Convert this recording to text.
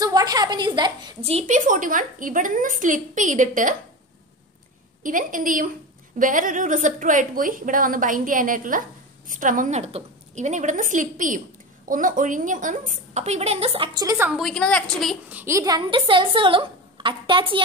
So what happen is that GP41 ഇവിടെ നിന്ന് slip ചെയ്തിട്ട് ഇവൻ എന്ത് ചെയ്യും? വേറൊരു റിസപ്റ്ററുമായിട്ട് പോയി ഇവിടെ വന്ന് ബൈൻഡ് ചെയ്യാനായിട്ടുള്ള ശ്രമം നടത്തും. ഇവൻ ഇവിടെ നിന്ന് സ്ലിപ്പ് ചെയ്യും, ഒന്ന് ഒഴിഞ്ഞ്. അപ്പൊ ഇവിടെ എന്താ ആക്ച്വലി സംഭവിക്കുന്നത്? ആക്ച്വലി ഈ രണ്ട് സെൽസുകളും അറ്റാച്ച് ചെയ്യാൻ.